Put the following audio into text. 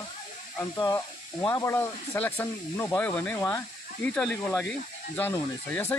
अन्त उहाँबाट सेलेक्सन हुनुभयो भने उहाँ इटलीको लागि जानुहुनेछ। यसै।